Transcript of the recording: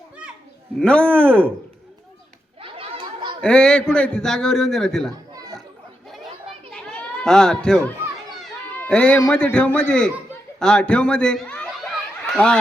9. ए, कुठे आहे ती? जागेवर येऊन दे ना तिला. हा, ठेव. ए, मध्ये ठेव, मध्ये. हा, ठेव मध्ये. हा.